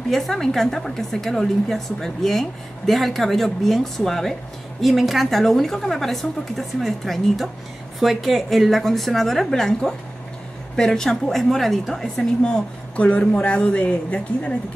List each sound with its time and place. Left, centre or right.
0.1 s a woman's voice: centre
12.4 s speech: centre